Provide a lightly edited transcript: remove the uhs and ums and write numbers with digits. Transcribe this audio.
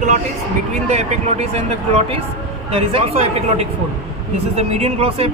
Glottis, between the epiglottis and the glottis, there is also epiglottic fold. This is the median.